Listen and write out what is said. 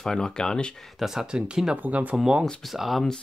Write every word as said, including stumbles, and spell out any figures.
Zwei noch gar nicht. Das hatte ein Kinderprogramm von morgens bis abends.